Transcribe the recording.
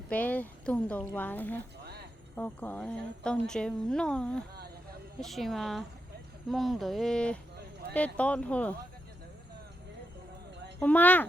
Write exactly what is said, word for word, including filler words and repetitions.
Bé tung đồ vào ha, có có tông chế nó cái gì mà mong đợi để tốt thôi. Mama.